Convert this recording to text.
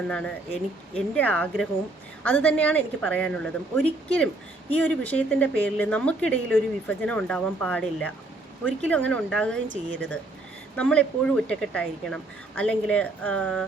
എന്നാണ് എന്റെ ആഗ്രഹവും. അതുതന്നെയാണ് എനിക്ക് പറയാനുള്ളതും. ഒരിക്കലും ഈ ഒരു വിഷയത്തിന്റെ പേരിൽ നമുക്കിടയിൽ ഒരു വിഭജനം ഉണ്ടാവാൻ പാടില്ല. ഒരിക്കലും അങ്ങനെ ഉണ്ടാകുകയും ചെയ്യരുത്. നമ്മളെപ്പോഴും ഒറ്റക്കെട്ടായിരിക്കണം. അല്ലെങ്കിൽ.